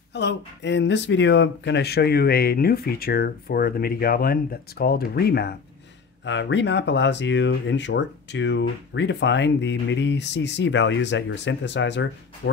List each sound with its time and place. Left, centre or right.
0.1 s speech: left